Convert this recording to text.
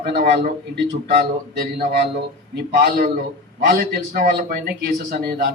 పక్కన వాళ్ళు, ఇంటి చుట్టాలు, తెలియని వాళ్ళు, మీ పాలోళ్ళు, వాళ్ళే తెలిసిన వాళ్ళపైనే కేసెస్ అనే దాంట్లో.